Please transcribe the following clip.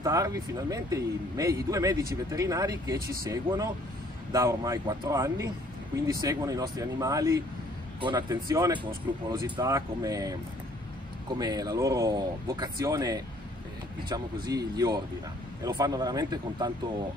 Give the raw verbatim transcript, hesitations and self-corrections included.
Presentarvi finalmente i, i due medici veterinari che ci seguono da ormai quattro anni, quindi seguono i nostri animali con attenzione, con scrupolosità, come, come la loro vocazione, eh, diciamo così, gli ordina, e lo fanno veramente con tanto